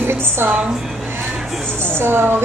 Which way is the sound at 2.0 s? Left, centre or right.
Right.